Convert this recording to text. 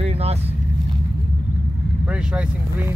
Very nice British Racing Green.